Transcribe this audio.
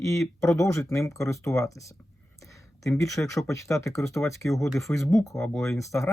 І продовжить ним користуватися. Тим більше, якщо почитати користувацькі угоди Facebook або Instagram,